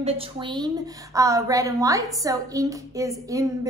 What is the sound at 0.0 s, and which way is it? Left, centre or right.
A woman's voice, centre.